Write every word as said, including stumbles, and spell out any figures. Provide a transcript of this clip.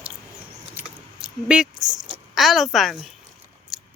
Big elephant.